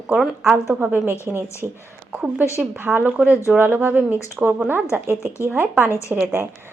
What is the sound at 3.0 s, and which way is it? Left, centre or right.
Speech, right.